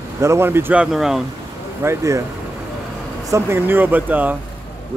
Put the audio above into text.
That I want to be driving around right there. Something newer, but